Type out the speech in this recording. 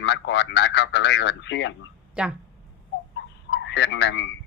มาก่อนนะ เขาก็เลยเอิ้นเซียง จ้ะ เซียงหนึ่ง